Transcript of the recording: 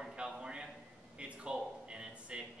In California, it's cold and it's sick.